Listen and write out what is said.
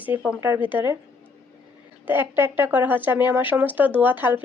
ফোমটার ভিতরে। তো একটা একটা করে হচ্ছে আমি আমার সমস্ত ধোয়া থাল।